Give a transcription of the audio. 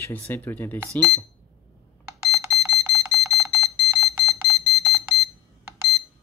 Deixa em 185.